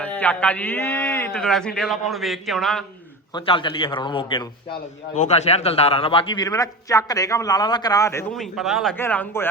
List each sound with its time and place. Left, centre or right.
0.0 s a man's voice: centre
3.3 s a man's voice: centre